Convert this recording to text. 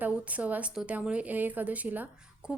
उत्सव असतो, त्यामुळे या एकादशीला खूप.